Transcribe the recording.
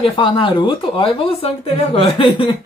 Sabia falar Naruto, ó a evolução que teve agora.